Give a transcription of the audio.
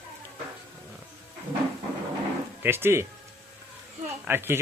Tasty. আর কিছু।